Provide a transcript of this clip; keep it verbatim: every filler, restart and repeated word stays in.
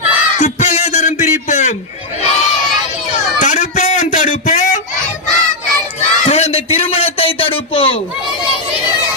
குப்பையை தரம் பிரிப்போம். தடுப்போம், தடுப்போம், குழந்தை திருமணத்தை தடுப்போம்.